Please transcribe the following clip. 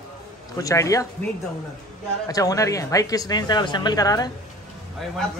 कुछ idea? Meet the owner. अच्छा, owner ही हैं भाई। किस रेंज तक आप असेंबल करा रहे हैं?